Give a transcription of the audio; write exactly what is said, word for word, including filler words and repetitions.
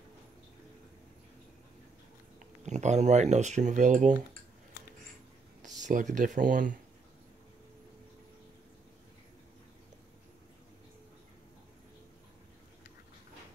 On the bottom right, no stream available. Select a different one.